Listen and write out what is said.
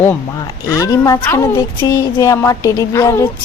ও মা, এরই মাঝখানে দেখছি যে আমার টেডি বিয়ারের।